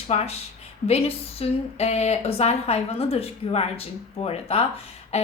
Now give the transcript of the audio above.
Var. Venüs'ün özel hayvanıdır güvercin bu arada.